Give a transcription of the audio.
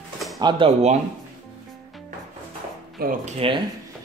Other one. Okay.